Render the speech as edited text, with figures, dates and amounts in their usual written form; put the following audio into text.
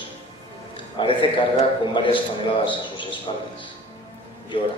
Parece cargar con varias toneladas a sus espaldas. Llora.